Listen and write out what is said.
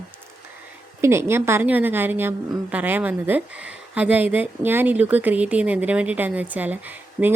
പിന്നെ ഞാൻ പറഞ്ഞു വന്ന കാര്യം ഞാൻ പറയാൻ വന്നത്, അതായത് ഞാൻ ഈ ലുക്ക് ക്രിയേറ്റ് ചെയ്യുന്നത് എന്തിനു വേണ്ടിയിട്ടാണെന്ന് വെച്ചാൽ.